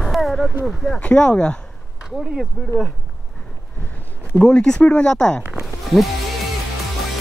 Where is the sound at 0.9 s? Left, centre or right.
Centre.